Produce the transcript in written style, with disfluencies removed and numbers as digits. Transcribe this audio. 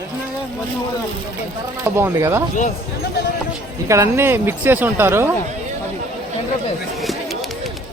బాగుంది కదా. ఇక్కడ అన్ని మిక్స్ చేసి ఉంటారు.